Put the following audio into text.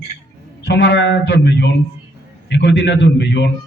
Somare jonmeyon, ekko dine jonmeyon.